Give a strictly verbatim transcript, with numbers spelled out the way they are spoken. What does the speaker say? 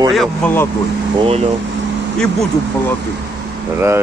А я молодой. Понял. И буду молодым. Правильно.